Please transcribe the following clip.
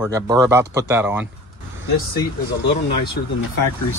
We're about to put that on. This seat is a little nicer than the factory